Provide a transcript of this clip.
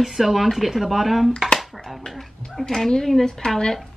So long to get to the bottom. Forever. Okay, I'm using this palette.